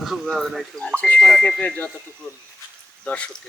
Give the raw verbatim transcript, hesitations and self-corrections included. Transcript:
আচ্ছা, সংক্ষেপে যতটুকু দর্শককে।